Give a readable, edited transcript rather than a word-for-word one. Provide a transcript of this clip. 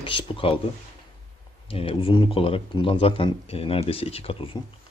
İş bu kaldı. Uzunluk olarak bundan zaten neredeyse iki kat uzun.